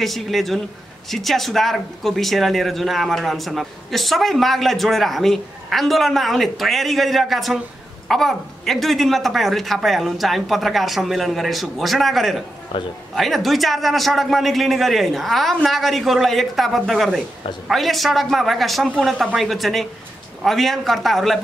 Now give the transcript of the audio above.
केसीले जुन शिक्षा सुधारको विषयलाई लिएर जुन आमरण अनसनमा यो सबै मागलाई जोडेर हामी आन्दोलनमा आउने तयारी गरिरहेका छौँ। अब एक दुई दिनमा तपाईँहरूले थाहा पाइहाल्नुहुन्छ, हामी पत्रकार सम्मेलन गरेर यसो घोषणा गरेर होइन, दुई चारजना सडकमा निक्लिने गरी होइन, आम नागरिकहरूलाई एकताबद्ध गर्दै अहिले सडकमा भएका सम्पूर्ण तपाईँको चाहिँ अभियानकर्ताहरूलाई।